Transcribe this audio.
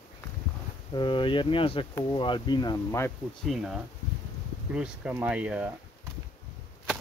Iernează cu o albină mai puțină, plus că mai